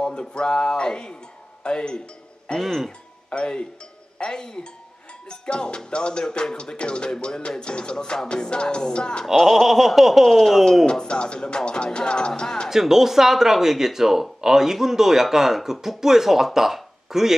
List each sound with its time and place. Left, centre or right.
0.0 s music: left
1.6 s speech: left
2.6 s a sound: centre
3.3 s speech: left
4.2 s music: centre
9.2 s speech: centre
9.5 s a sound: centre
10.9 s music: left
12.6 s speech: centre